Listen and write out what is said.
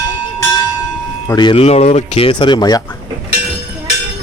ನೋಡಿ, ಎಲ್ಲಿ ನೋಡಿದ್ರು ಕೇಸರಿ ಮಯ.